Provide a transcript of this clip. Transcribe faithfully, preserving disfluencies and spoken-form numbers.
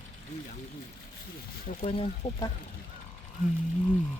요거는 호박. 음.